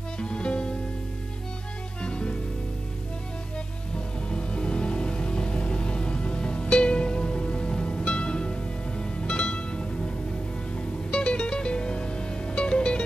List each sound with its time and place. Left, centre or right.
0.2 s music: centre
2.0 s music: centre
4.3 s music: centre